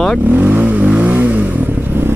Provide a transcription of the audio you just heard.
Vlog.